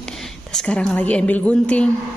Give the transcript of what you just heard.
Kita sekarang lagi ambil gunting.